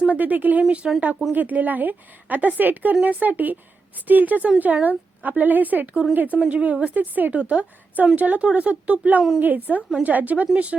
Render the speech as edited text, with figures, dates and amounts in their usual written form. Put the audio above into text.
मध्ये देखील हे मिश्रण टाकून घेतलेलं आहे. आता सेट करण्यासाठी स्टीलच्या चमच्यानं आपल्याला हे सेट करून घ्यायचं, म्हणजे व्यवस्थित सेट होतं. चमच्याला थोडंसं तूप लावून घ्यायचं, म्हणजे अजिबात मिश्रण.